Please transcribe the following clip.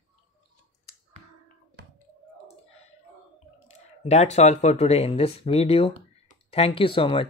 That's all for today in this video. Thank you so much.